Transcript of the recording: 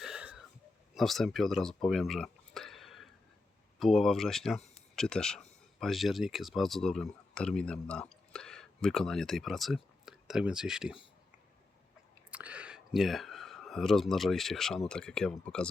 Na wstępie od razu powiem, że połowa września, czy też październik jest bardzo dobrym terminem na wykonanie tej pracy. Tak więc jeśli nie rozmnażaliście chrzanu, tak jak ja Wam pokazywałem,